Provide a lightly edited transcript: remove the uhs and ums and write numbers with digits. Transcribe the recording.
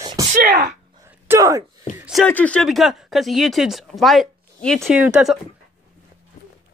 Yeah! Done! Censorship because YouTube doesn't.